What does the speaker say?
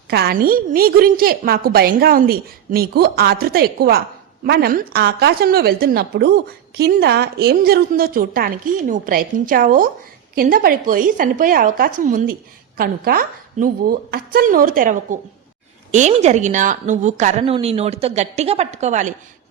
కానీ నీ గురించే మాకు భయంగా ఉంది. నీకు ఆతృత ఎక్కువ. మనం ఆకాశంలో వెళ్తున్నప్పుడు కింద ఏం జరుగుతుందో చూడటానికి నువ్వు ప్రయత్నించావో కింద పడిపోయి చనిపోయే అవకాశం ఉంది. కనుక నువ్వు అస్సలు నోరు తెరవకు. ఏమి జరిగినా నువ్వు కర్రను నీ నోటితో గట్టిగా పట్టుకోవాలి.